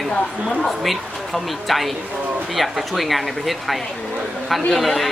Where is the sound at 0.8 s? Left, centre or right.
Centre.